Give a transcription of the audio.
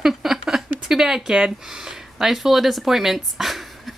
Too bad, kid. Life's full of disappointments.